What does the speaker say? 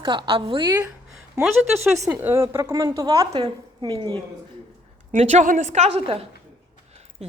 А ви можете щось прокоментувати мені? Нічого не скажете?